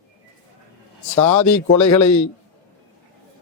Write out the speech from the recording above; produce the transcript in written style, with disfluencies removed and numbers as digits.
சாதி கொலைகளை.